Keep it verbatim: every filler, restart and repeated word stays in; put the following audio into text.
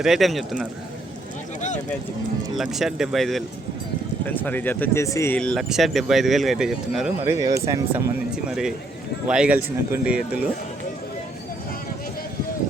Rate ఏం చెప్తున్నారు? లక్ష డెబ్బై ఐదు వేలు. ఫ్రెండ్స్, మరి జత వచ్చేసి లక్ష డెబ్బై ఐదు వేలు అయితే చెప్తున్నారు. మరి వ్యవసాయానికి సంబంధించి మరి వాయగలిసినటువంటి ఎద్దులు.